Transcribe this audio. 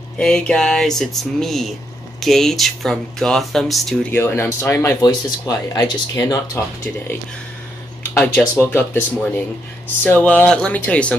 Hey guys, it's me, Gage from Gotham Studio, and I'm sorry my voice is quiet. I just cannot talk today. I just woke up this morning. So, let me tell you something.